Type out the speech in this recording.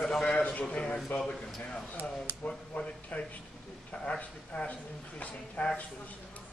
Don't Passed with the understand Republican House. What it takes to actually pass an increase in taxes.